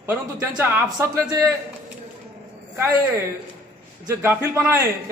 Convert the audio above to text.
परंतु त्यांच्या आपसातले जे काय जे गाफीलपणा आहे.